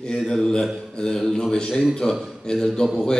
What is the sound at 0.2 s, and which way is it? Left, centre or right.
A man's voice, centre.